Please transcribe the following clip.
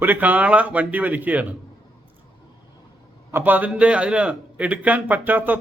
ഒരു കാള വണ്ടി വലിക്കുകയാണ്. അപ്പോൾ അതിന് എടുക്കാൻ പറ്റാത്ത